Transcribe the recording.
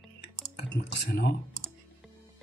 كتنقص هنا.